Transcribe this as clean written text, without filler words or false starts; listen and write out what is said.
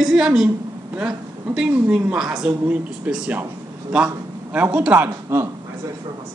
E a mim, né? Não tem nenhuma razão muito especial, tá? É o contrário. Mas a informação.